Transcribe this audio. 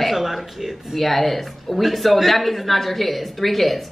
That's a lot of kids. Yeah, it is. So that means it's not your kids. 3 kids.